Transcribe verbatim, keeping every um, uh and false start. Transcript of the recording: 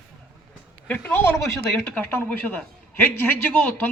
ಎಷ್ಟು ನೋವು ಅನುಭವಿಸಿದ, ಎಷ್ಟು ಕಷ್ಟ ಅನುಭವಿಸಿದ, ಹೆಜ್ಜೆ ಹೆಜ್ಜೆಗೂ ತೊಂದರೆ.